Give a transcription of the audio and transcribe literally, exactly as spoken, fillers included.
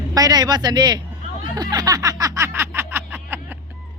ไปได้บ่สันเด